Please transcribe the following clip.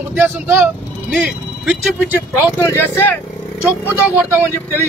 ఉద్దేశంతో నీ పిచ్చి పిచ్చి ప్రవర్తనలు చేస్తే చెప్పుతో కొడతామని చెప్పి.